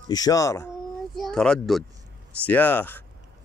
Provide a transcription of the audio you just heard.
إشارة، تردد، سياخ.